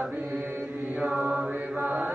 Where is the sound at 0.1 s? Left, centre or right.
Right.